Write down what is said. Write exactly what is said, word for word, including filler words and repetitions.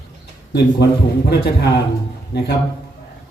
เงินขวัญถุงพระราชทานนะครับ